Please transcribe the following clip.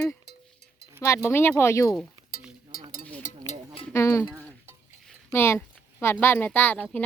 วัดบ่มียาพ่ออยู่ เฮามาก็มาเห็นครั้งแรก เฮา แม่น วัดบ้านแม่ตาดอกพี่น้อง